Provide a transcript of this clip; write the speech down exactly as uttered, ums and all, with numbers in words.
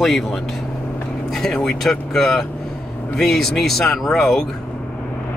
Cleveland. And we took uh, V's Nissan Rogue.